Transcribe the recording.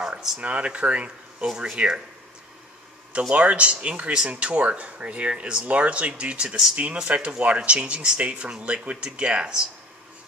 It's not occurring over here. The large increase in torque right here is largely due to the steam effect of water changing state from liquid to gas.